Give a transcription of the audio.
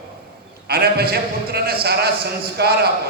અને પછી પુત્રને સારા સંસ્કાર આપો.